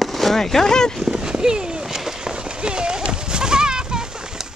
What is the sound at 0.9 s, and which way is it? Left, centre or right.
Run, centre.